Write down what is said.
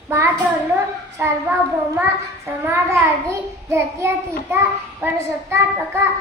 ಭಾರತವನ್ನು ಸಾರ್ವಭೌಮ, ಸಮಾಜವಾದಿ, ಜಾತ್ಯತೀತ, ಪ್ರಜಾಸತ್ತಾತ್ಮಕ.